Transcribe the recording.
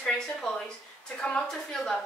Cranks and pulleys to come up to field level.